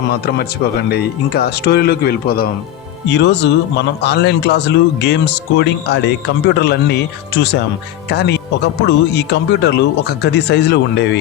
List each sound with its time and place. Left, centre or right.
0.1 s speech: left